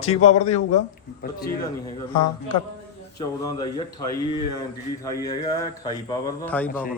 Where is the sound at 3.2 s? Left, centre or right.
Centre.